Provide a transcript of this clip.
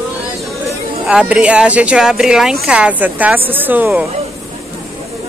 A gente vai abrir lá em casa, tá, Sussu?